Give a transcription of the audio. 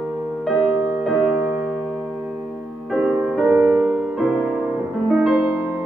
(no speech)